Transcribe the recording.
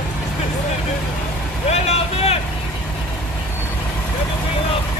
Gel abi. Gel abi.